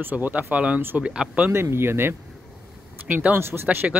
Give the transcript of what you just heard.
Eu só vou estar falando sobre a pandemia, né? Então, se você está chegando